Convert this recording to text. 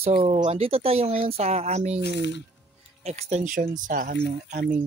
So, andito tayo ngayon sa aming extension sa aming